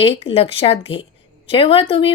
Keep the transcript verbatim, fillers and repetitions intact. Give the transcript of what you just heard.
एक लक्षात घे, जेव्हा तुम्ही.